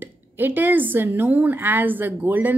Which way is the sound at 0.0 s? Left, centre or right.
Right.